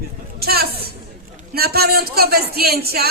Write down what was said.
Czas na pamiątkowe zdjęcia.